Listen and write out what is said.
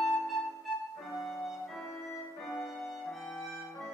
(no speech)